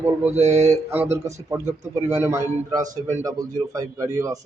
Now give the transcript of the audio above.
বলবো যে আমাদের কাছে পর্যাপ্ত পরিমাণে মাহিন্দ্রা 7005 গাড়িও আছে।